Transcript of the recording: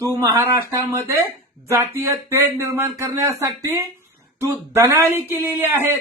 तू महाराष्ट्रामध्ये जातीय तेढ निर्माण करण्यासाठी तू दलाली केलेली आहे.